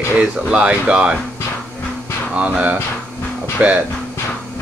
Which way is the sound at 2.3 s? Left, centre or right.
Right.